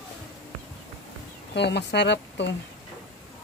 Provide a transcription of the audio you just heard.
To, masarap to.